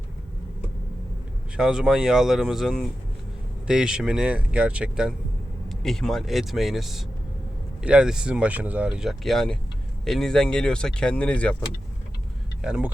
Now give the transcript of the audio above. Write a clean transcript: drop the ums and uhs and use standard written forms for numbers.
Şanzıman yağlarımızın değişimini gerçekten ihmal etmeyiniz. İleride sizin başınız ağrıyacak. Yani elinizden geliyorsa kendiniz yapın. Yani bu